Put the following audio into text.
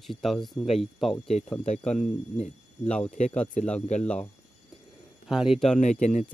Tsis tau nqis paum ces thaum ntawd koj niam laus thiab koj txiv laus nkawd los hais li rau nws ces nws.